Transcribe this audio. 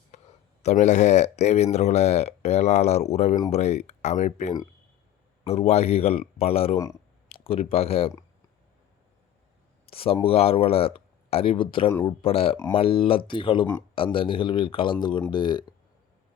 தமிழக தேவேந்திரகுல வேளாளர் உறவின்முறை அமைப்பின் நிர்வாகிகள் பலரும், குறிப்பாக சமூக ஆர்வலர் அறிவுத்திறன் உட்பட மல்லத்திகளும் அந்த நிகழ்வில் கலந்து கொண்டு.